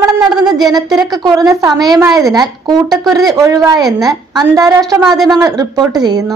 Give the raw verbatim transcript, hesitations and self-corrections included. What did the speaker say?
നടന്നത് ജനത്തിരക്ക് കുറഞ്ഞ സമയമായതിനാൽ കൂട്ടക്കുരുതി ഒഴിവായെന്ന് അന്താരാഷ്ട്ര മാധ്യമങ്ങൾ റിപ്പോർട്ട് ചെയ്യുന്നു.